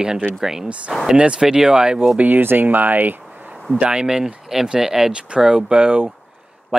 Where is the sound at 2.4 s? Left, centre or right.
Right.